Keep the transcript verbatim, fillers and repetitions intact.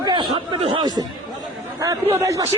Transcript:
হাত পেতে ধরা হয়েছে। হ্যাঁ, প্রিয় দেশবাসী।